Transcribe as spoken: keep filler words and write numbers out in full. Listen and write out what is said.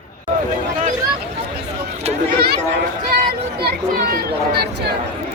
चल उधर चल, उधर चल.